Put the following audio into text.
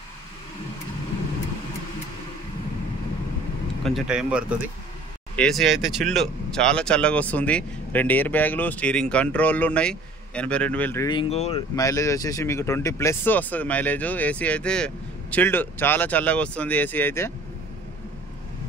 కొంచెం టైం పడుతుంది. ఏసీ అయితే చిల్డు, చాలా చల్లగా వస్తుంది. 2 ఎయిర్ బ్యాగులు, స్టీరింగ్ కంట్రోళ్ళు ఉన్నాయి. 82,000 రీడింగు, మైలేజ్ వచ్చేసి మీకు 20+ వస్తుంది మైలేజ్. ఏసీ అయితే చిల్డ్, చాలా చల్లగా వస్తుంది ఏసీ అయితే.